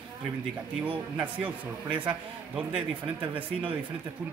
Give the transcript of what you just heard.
Reivindicativo, una acción sorpresa donde diferentes vecinos de diferentes puntos.